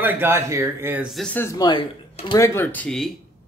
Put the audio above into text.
What I got here is, this is my regular tea.